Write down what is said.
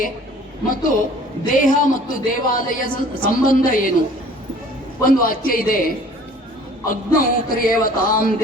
ಮತ್ತು ದೇಹ ಮತ್ತು ದೇವಾಲಯ ಸಂಬಂಧ ಏನು? ಒಂದು ವಾಕ್ಯ ಇದೆ, ಅಗ್ನೌ ಕ್ರಿಯೇವತಾಂ.